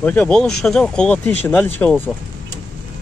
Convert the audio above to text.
Байке, болушу канча, колго тийиши, наличка болсо?